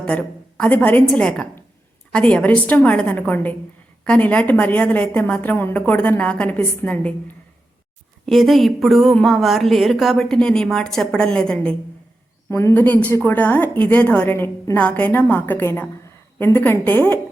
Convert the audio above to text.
అది భరించలేక. అది ఎవరిష్టం వాళ్ళదనుకోండి. కానీ ఇలాంటి మర్యాదలు అయితే మాత్రం ఉండకూడదని నాకు అనిపిస్తుందండి. ఏదో ఇప్పుడు మా వారు లేరు కాబట్టి నేను ఈ మాట చెప్పడం లేదండి. ముందు నుంచి కూడా ఇదే ధోరణి నాకైనా మా అక్కకైనా. ఎందుకంటే.